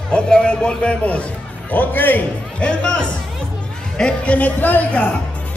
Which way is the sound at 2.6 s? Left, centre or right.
Centre.